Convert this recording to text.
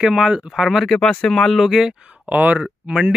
के पास से माल लोगे और मंडी।